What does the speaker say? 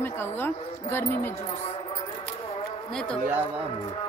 में कहुआ, गर्मी में जूस नहीं तो।